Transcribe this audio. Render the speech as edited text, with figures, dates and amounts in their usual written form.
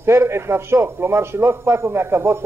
את נפשו, כלומר שלא אכפת לו מהכבוד.